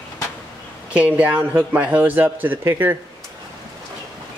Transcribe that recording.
Came down, hooked my hose up to the picker.